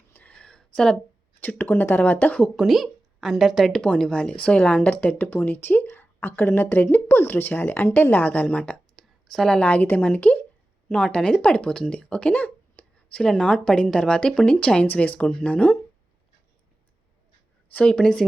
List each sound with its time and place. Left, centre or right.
0.1 s a sound: left
1.4 s a woman's voice: left
2.6 s a woman's voice: centre
3.7 s a woman's voice: centre
9.6 s a woman's voice: centre
10.8 s speech: centre
17.7 s speech: left
17.9 s speech: centre